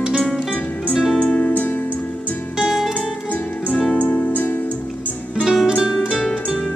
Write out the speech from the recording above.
(no speech)